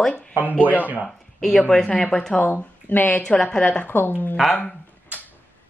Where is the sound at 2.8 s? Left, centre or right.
Left.